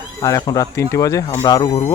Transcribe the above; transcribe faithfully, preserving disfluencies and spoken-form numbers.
আর এখন রাত তিনটে বাজে, আমরা আরও ঘুরবো।